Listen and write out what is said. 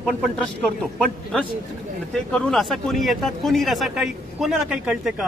आपण पण ट्रस्ट करतो, पण ट्रस्ट ते करून असं कोणी येतात, कोणी असं काही कोणाला काही कळते का?